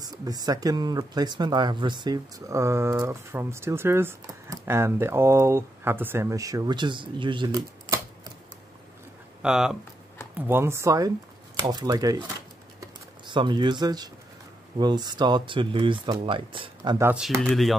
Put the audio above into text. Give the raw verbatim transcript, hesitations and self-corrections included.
The second replacement I have received uh, from SteelSeries, and they all have the same issue, which is usually uh, one side after like a some usage will start to lose the light, and that's usually on.